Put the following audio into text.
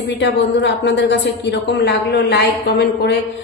রেসিপিটা বন্ধুরা আপনাদের কাছে কীরকম লাগলো লাইক কমেন্ট করে।